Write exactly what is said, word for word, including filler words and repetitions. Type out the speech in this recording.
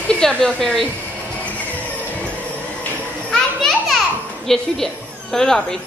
Good job, Little Fairy. I did it! Yes, you did. So did Aubrey.